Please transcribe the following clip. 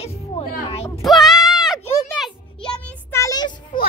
Fortnite. Ba, cum Eu îmi instalez.